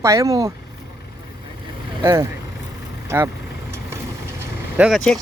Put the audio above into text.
ไปนะหมู เออ ครับ แล้วก็เช็ค